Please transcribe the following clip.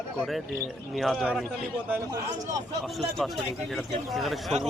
করে যে নেওয়া যায় নাকি, অসুস্থ আছে নাকি সেটা দেখছি। এখানে সবুজ।